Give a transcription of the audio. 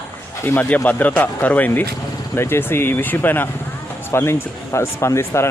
ఈ మధ్య భద్రత కరువైంది. దయచేసి ఈ విషయం పైన స్పందిస్తారని.